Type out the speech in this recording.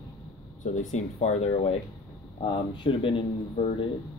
So they seemed farther away. Should have been inverted.